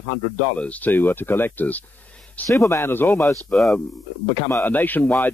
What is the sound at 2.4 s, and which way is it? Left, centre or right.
Speech, left.